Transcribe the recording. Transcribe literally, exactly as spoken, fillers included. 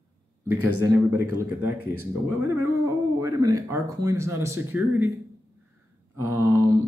Because then everybody could look at that case and go, well, wait a minute, wait, wait a minute, our coin is not a security. Um,